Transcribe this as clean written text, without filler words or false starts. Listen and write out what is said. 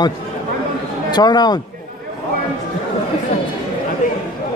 Turn round.